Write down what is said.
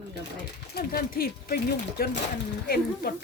มันทันทีไปยุ่มจนอันเอ็นปวด